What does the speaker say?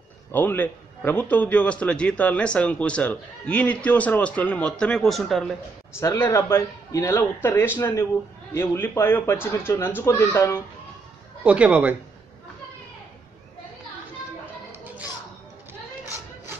అవునులే, ప్రభుత్వ ఉద్యోగస్తుల జీతాలనే సగం కోశారు, ఈ నిత్యావసర వస్తువుల్ని మొత్తమే కోసుంటారులే. సర్లే అబ్బాయి, ఈ నెల ఉత్త రేషన్ నువ్వు ఏ ఉల్లిపాయో పచ్చిమిర్చో నంచుకొని తింటాను. ఓకే బాబాయ్.